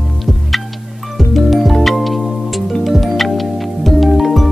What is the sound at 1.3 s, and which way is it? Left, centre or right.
Music, centre.